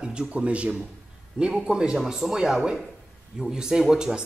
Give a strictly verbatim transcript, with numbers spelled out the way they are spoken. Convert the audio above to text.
Ibyo ukomejemo. Niba ukomeje amasomo yawe, you, you say what you are.